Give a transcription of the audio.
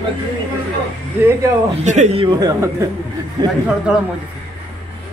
ये क्या हुआ? ये वो है। थोड़ा थोड़ा मुझे।